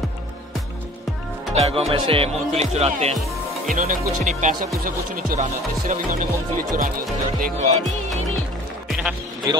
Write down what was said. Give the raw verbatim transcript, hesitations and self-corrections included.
बैगों में से मूंगफली चुराते हैं। इन्होंने कुछ नहीं, पैसा पुसे कुछ नहीं चुराना होते, सिर्फ इन्होंने मूंगफली चुरानी होती है। और देख लो आप। जीरो।